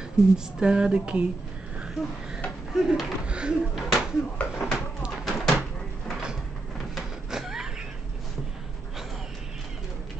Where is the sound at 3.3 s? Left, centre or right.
Centre.